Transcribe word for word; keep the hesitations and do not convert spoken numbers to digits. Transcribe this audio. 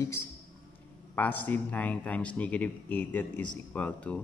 Positive nine times negative eight, that is equal to